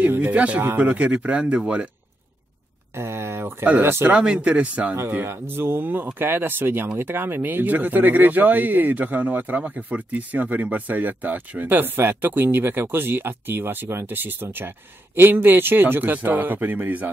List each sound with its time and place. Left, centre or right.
0.1 s speech: right
3.0 s speech: right
4.1 s speech: centre
5.2 s speech: right